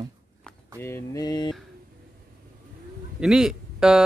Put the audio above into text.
Ini.